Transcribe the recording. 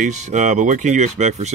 But what can you expect for